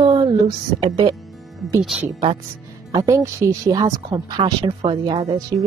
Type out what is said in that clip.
Looks a bit bitchy, but I think she has compassion for the others. She